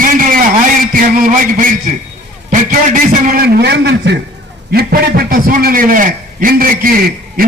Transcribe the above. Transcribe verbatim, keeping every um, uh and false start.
Cylinder ஆயிரத்தி இருநூறு ரூபாய்க்கு போயிருச்சு. பெட்ரோல் டீசல் விலை உயர்ந்துருச்சு. இப்படிப்பட்ட சூழ்நிலையில இன்றைக்கு.